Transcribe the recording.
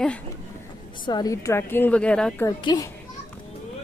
सारी ट्रैकिंग वगैरह करके।